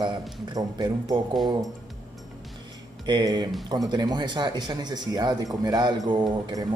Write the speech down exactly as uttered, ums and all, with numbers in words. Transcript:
Romper un poco eh, cuando tenemos esa, esa necesidad de comer algo, queremos.